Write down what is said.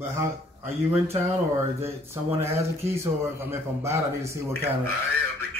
But how are you in town, or is it someone that has a key? So if I'm by, I need to see what kind of. I have the